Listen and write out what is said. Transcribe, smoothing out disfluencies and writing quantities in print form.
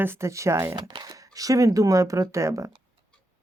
Вистачає. Що він думає про тебе?